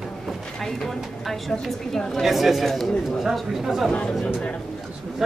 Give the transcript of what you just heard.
I should be speaking. Yes.